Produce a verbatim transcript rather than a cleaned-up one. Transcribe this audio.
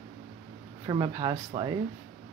From a past life.